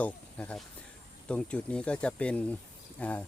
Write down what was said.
ตกนะครับ ตรงจุดนี้ก็จะเป็น